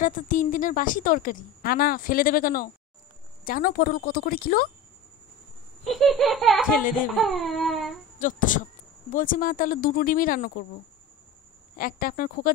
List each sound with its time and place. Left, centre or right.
0.0 s a woman's voice: left
5.9 s a sound: centre
6.7 s a woman's voice: left
7.2 s a sound: centre
8.2 s a woman's voice: left
11.7 s a woman's voice: left